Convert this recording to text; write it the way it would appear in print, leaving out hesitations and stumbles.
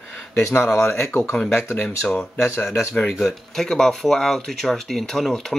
There's not a lot of echo coming back to them, so that's very good. Take about 4 hours to charge the internal.